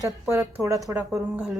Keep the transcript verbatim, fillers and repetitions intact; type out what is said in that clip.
त्यात परत थोडा थोडा करून घालू.